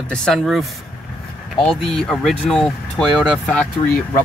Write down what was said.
The sunroof, all the original Toyota factory rubber.